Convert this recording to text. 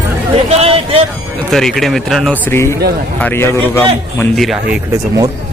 तर इकडे मित्रांनो, श्री आर्यादुर्गा मंदिर आहे इकडे समोर.